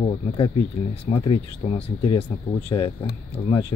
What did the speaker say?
Вот, накопительный. Смотрите, что у нас интересно получается. Значит,